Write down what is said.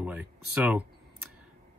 Away. So.